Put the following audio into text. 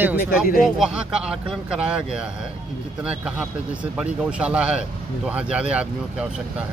अब वो वहाँ का आकलन कराया गया है कि कितना कहाँ पे, जैसे बड़ी गौशाला है तो वहाँ ज़्यादा आदमियों की आवश्यकता है।